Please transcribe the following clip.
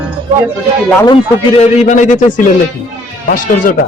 লালন ফকিরের বানাইতে চাইছিলেন নাকি ভাস্কর্যটা?